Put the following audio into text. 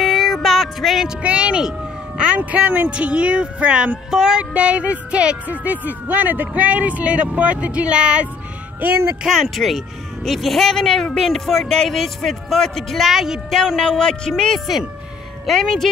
Beerbox Ranch Granny. I'm coming to you from Fort Davis, Texas. This is one of the greatest little 4th of Julys in the country. If you haven't ever been to Fort Davis for the 4th of July, you don't know what you're missing. Let me just